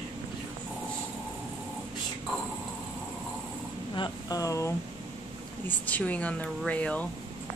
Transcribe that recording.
Uh-oh. He's chewing on the rail.